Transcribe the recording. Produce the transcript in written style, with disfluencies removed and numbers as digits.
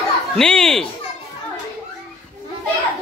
Ni.